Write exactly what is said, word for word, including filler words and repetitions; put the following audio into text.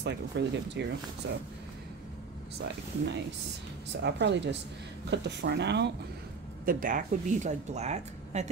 Like a really good material. So it's like nice. So I'll probably just cut the front out. The back would be like black, I think.